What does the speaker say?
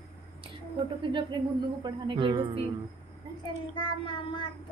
Photo खींच अपने गुन्नू को पढ़ाने के लिए बस। चंदा मामा।